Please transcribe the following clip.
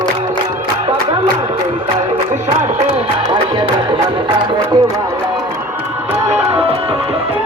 बघा मारतोय timing shot, बारक्या बॅटमन का मोठेवाला.